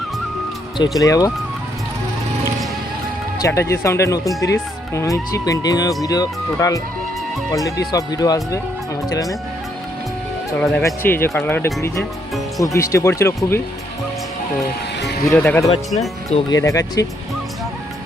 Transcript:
চলে যাবো। চ্যাটার্জি সাউন্ডের নতুন 30 15 ইঞ্চি পেন্টিংয়ের video, total already সব ভিডিও আসবে আমার চ্যানেলে। চলো দেখাচ্ছি। এই যে কাটালাঘাটে ব্রিজে খুব বৃষ্টি পড়ছিল খুবই, তো ভিডিও দেখাতে পারছি না, তো গিয়ে দেখাচ্ছি।